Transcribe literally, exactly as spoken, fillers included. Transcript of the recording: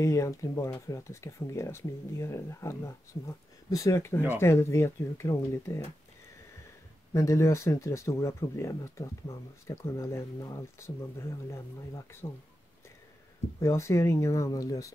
Egentligen bara för att det ska fungera smidigare. Alla som har besökt det här Ja. stället vet ju hur krångligt det är. Men det löser inte det stora problemet att man ska kunna lämna allt som man behöver lämna i Vaxholm. Och jag ser ingen annan lösning.